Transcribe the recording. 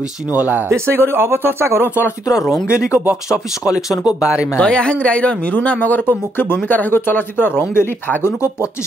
नबिर्सिनुहोला। त्यसै गरी अब चर्चा गरौँ चलचित्र रंगेलीको बक्स अफिस कलेक्सनको बारेमा। दयाहाङ राई र मिरुना मगरको मुख्य भूमिका रहेको चलचित्र रंगेली फागुनको 25।